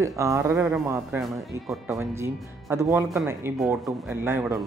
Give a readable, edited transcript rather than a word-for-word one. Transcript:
6:30 വരെ മാത്രമാണ് ഈ കൊട്ടവഞ്ചിയും അതുപോലെ തന്നെ ഈ ബോട്ടും എല്ലാം ഇവിടെ ഉള്ളൂ.